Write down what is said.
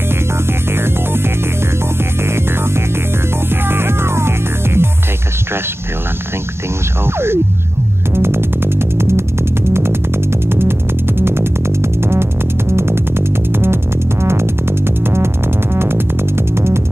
Take a stress pill and think things over.